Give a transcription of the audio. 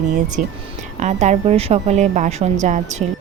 নিয়েছি। আর তারপরে সকালে বাসন যা ছিল।